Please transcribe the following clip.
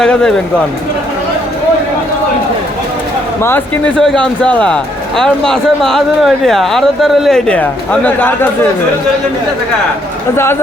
টাকা দেবেন কন? মাছ কিনেছে ওই গামছালা, আর মাছের মাহাজন ওইটা, আরো তার হলে এইটা। আপনি কার কাছে যাবেন? যা।